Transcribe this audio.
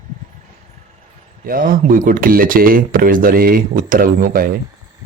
या भुईकोट किल्ल्याचे प्रवेशद्वार हे उत्तराभिमुख आहे.